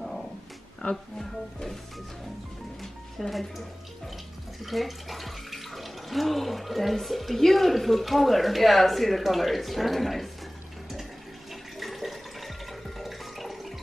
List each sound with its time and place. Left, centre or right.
0.8 s speech: left
2.8 s speech: centre
11.8 s toilet flush: centre